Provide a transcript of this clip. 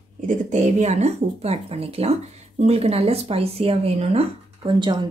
இதுக்கு தேவையான உப்பு ஆட் பண்ணிக்கலாம். உங்களுக்கு நல்லா ஸ்பைஸியாக வேணும்னா கொஞ்சம்.